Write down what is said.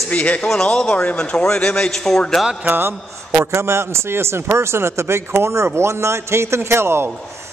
Vehicle and all of our inventory at mhford.com, or come out and see us in person at the big corner of 119th and Kellogg.